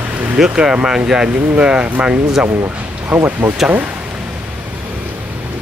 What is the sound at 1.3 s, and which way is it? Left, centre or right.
Speech, right.